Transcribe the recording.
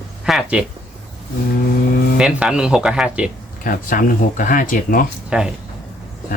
57 เน้น316กับ57 ครับ316กับ57เนาะ ใช่